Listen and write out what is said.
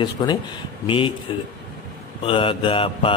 చేసుకుని మీ.